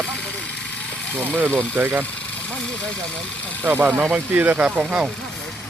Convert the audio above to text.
ร่วมมือร่วมใจกัน เจ้าบ้านน้องบางขี้นะครับของเฮา